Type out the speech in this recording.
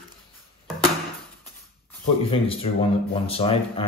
Put your fingers through one side.